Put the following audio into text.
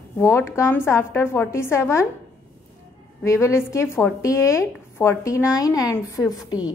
What comes after 47? We will skip 48, 49 and 50.